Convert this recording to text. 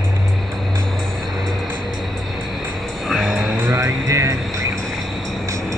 Alrighty then.